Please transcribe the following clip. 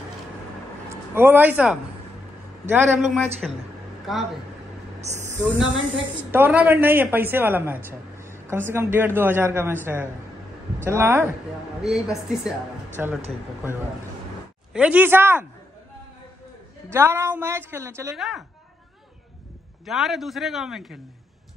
ओ भाई साहब, जा रहे हम लोग मैच खेलने। कहाँ पे? टूर्नामेंट है कि? टूर्नामेंट नहीं है, पैसे वाला मैच है। कम से कम 1,500-2 हजार का मैच रहेगा। चलना है? अभी यही बस्ती से आ रहा हूँ। चलो ठीक है, कोई बात नहीं। ए जीशान, जा रहा हूँ मैच खेलने, चलेगा? जा रहे दूसरे गांव में खेलने।